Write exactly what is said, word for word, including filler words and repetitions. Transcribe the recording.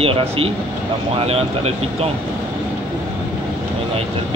Y ahora sí, vamos a levantar el pistón. Bueno, ahí está el